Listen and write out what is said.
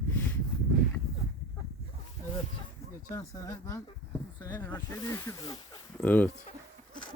Evet. Geçen seneden bu sene her şey değişir tabii. Evet.